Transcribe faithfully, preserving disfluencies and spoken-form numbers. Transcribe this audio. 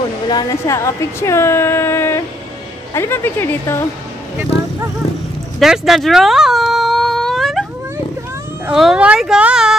Wala na siya. Oh, picture! Ano ba picture dito? There's the drone! Oh my God! Oh my God!